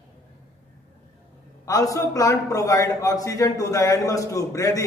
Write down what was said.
Also, plant provide oxygen to the animals to breathe.